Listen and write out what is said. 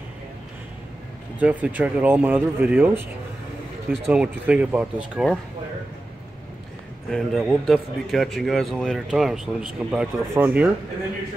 Definitely check out all my other videos. Please tell me what you think about this car. And we'll definitely be catching you guys at a later time. So let me just come back to the front here.